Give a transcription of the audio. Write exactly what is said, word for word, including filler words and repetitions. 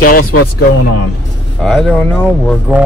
Tell us what's going on. I don't know. We're going.